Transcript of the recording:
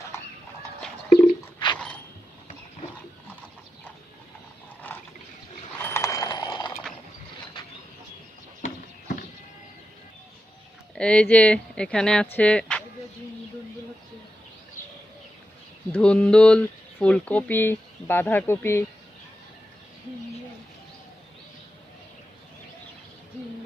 এই যে এখানে আছে ধুন্দুল, ফুলকপি, বাঁধাকপি।